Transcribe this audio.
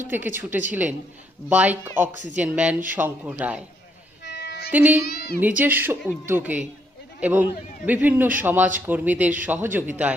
থেকে ছুটেছিলেন bike oxygen man Shankar রায়। তিনি নিজস্ব উদ্যোগে এবং বিভিন্ন সমাজকর্মীদের সহযোগিতায়।